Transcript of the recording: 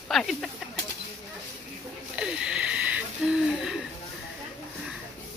Fine.